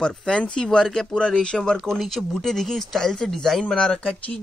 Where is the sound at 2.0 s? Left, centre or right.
Centre.